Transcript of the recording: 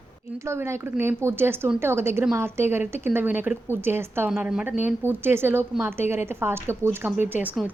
ఇంట్లో వినాయకుడికి నేను పూజ చేస్తూ ఉంటే ఒక దగ్గర మా అత్తయ్య గారు అయితే కింద వినాయకుడికి పూజ చేస్తూ ఉన్నారనమాట. నేను పూజ చేసేలోపు మా అత్తయ్య గారు అయితే ఫాస్ట్గా పూజ కంప్లీట్ చేసుకుని.